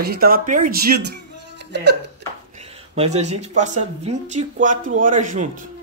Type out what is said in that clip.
A gente tava perdido. É. Mas a gente passa 24 horas junto.